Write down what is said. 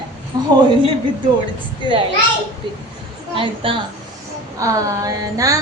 ಇಲ್ಲಿ ಬಿದ್ದು ಹೊಡಿಸ್ತಿದ್ದಾಳೆ ಸುಪ್ಪಿ, ಆಯಿತಾ? ನಾನು.